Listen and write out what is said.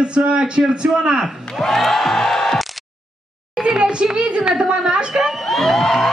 Чертенок. Очевиден, это монашка.